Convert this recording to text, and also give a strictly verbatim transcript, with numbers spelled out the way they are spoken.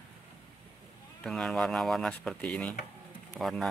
Dengan warna-warna seperti ini. Warna.